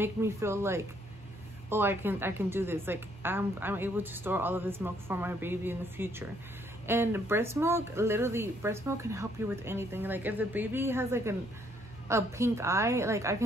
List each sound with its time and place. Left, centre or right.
0.0 s a woman's voice: centre